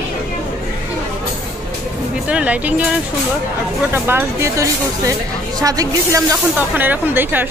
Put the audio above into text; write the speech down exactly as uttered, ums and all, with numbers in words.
ভিতরে লাইটিং অনেক সুন্দর, আর পুরোটা বাঁশ দিয়ে তৈরি করছে। সাজেক গিয়েছিলাম যখন, তখন এরকম দেখে।